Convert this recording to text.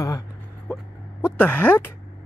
What the heck?